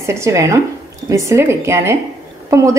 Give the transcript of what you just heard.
അനുസരിച്ച് വേണം വിസിൽ വെക്കാൻ. അപ്പം.